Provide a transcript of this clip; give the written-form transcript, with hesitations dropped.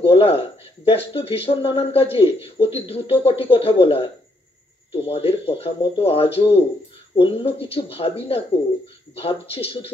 গলা, ব্যস্ত ভীষণ নানান কাজে, অতি দ্রুত কটি কথা বলা। তোমাদের কথা মতো আজও অন্য কিছু ভাবি না কো, ভাবছি শুধু।